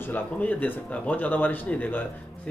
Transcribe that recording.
इलाकों में ये दे सकता है, बहुत ज़्यादा बारिश नहीं देगा।